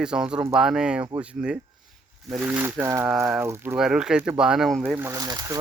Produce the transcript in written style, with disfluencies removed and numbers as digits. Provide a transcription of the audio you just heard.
ఈ సంవత్సరం బాగానే పూసింది. మరి ఇప్పుడు వరకు అయితే బాగానే ఉంది. మళ్ళీ నెక్స్ట్.